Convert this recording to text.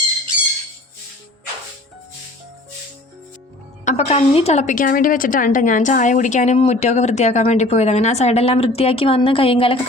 അപ്പോൾ കഞ്ഞി തിളപ്പിക്കാൻ വേണ്ടി വെച്ചിട്ടാണ് ഞാൻ ചായ കുടിക്കാനും മുറ്റമൊക്കെ വൃത്തിയാക്കാൻ വേണ്ടി പോയത്. അങ്ങനെ ആ സൈഡെല്ലാം വൃത്തിയാക്കി വന്ന് കയ്യും കാലൊക്കെ.